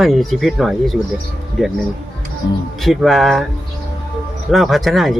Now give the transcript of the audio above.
นี่สิผิดน้อยที่สุดเด้ เดือนหนึ่ง คิดว่าลาวพัฒนาสิ